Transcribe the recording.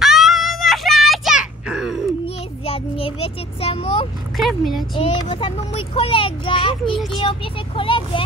Uważajcie! Nie zjadł mnie, wiecie czemu? Krew mi leci. Bo tam był mój kolega i opieszę kolegę.